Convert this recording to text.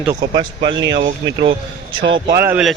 તો કપાસ પાલની આવક મિત્રો 6 પાલ આવેલા.